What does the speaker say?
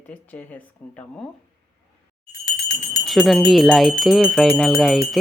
అయితే చేసేసుకుంటాము. చూడండి, ఇలా అయితే ఫైనల్గా అయితే.